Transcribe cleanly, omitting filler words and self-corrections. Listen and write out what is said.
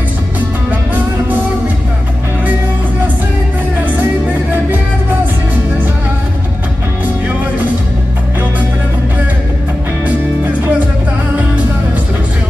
La mar bonita, ríos de aceite y de aceite y de mierda sin cesar. Y hoy yo me pregunté, después de tanta destrucción.